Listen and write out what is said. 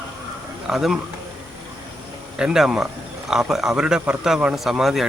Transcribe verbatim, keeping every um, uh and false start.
അതും എന്റെ അമ്മ, അപ്പം അവരുടെ ഭർത്താവാണ് സമാധി.